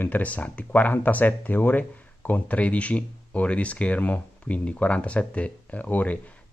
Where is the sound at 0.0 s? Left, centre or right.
Left.